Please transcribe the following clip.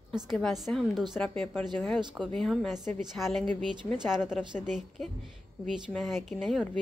उसके बाद से हम दूसरा पेपर जो है उसको भी हम ऐसे बिछा लेंगे बीच में, चारों तरफ से देख के बीच में है कि नहीं, और।